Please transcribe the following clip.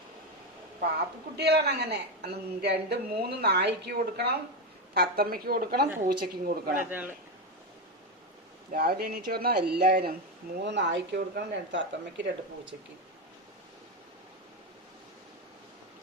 പാപ്പുക്കുട്ടികളാണ് അങ്ങനെ. അന്ന് 2-3 നായ്ക്ക് കൊടുക്കണം, തത്തമ്മയ്ക്ക് കൊടുക്കണം, പൂച്ചയ്ക്കും കൊടുക്കണം. രാവിലെ എണീച്ച് പറഞ്ഞാൽ എല്ലാവരും 3 നായ്ക്ക് കൊടുക്കണം, 2 തത്തമ്മയ്ക്ക്, 2 പൂച്ചയ്ക്ക്.